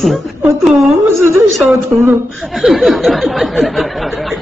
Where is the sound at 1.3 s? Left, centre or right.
Right.